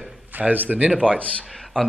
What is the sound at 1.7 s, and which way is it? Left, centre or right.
Speech, left.